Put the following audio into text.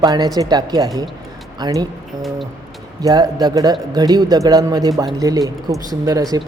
पाण्याचे टाके आहे आणि या घडीव दगडांमध्ये बांधलेले खूप सुंदर असे.